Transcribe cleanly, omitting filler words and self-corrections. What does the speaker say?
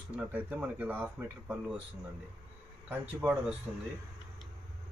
చూసుకున్నట్టయితే మనకి ఇలా హాఫ్ మీటర్ పళ్ళు వస్తుందండి. కంచి బార్డర్ వస్తుంది.